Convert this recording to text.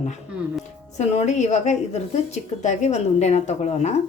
So ನೋಡಿ, ಇವಾಗ ಇದ್ರದ್ದು ಚಿಕ್ಕದಾಗಿ ಒಂದು ಉಂಡೆನ ತಗೊಳ್ಳೋಣ.